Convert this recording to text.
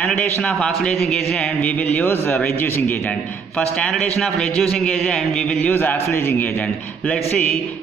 Standardization of oxidizing agent, we will use reducing agent. For standardization of reducing agent, we will use oxidizing agent. Let's see.